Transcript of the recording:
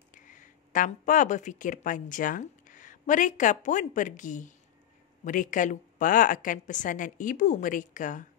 Tanpa berfikir panjang, mereka pun pergi. Mereka lupa akan pesanan ibu mereka.